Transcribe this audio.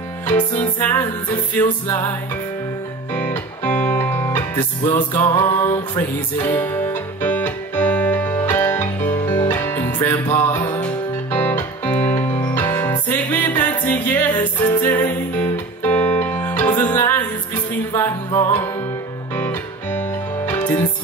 Sometimes it feels like this world's gone crazy. And Grandpa, take me back to yesterday, where the lines between right and wrong didn't seem.